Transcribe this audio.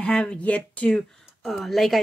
I have yet to, like I